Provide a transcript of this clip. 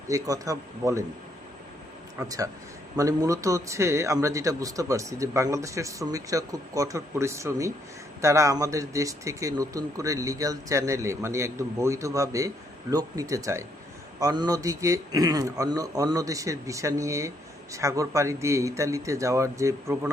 এ কথা বলেন। আচ্ছা, মানে মূলত হচ্ছে আমরা যেটা বুঝতে পারছি যে বাংলাদেশের শ্রমিকরা খুব কঠোর পরিশ্রমী। তারা আমাদের দেশ থেকে নতুন করে লিগ্যাল চ্যানেলে, মানে একদম বৈধভাবে লোক নিতে চায়। অন্যদিকে অন্য অন্য দেশের ভিসা নিয়ে সাগর পাড়ি দিয়ে ইতালিতে যাওয়ার যে প্রবণতা।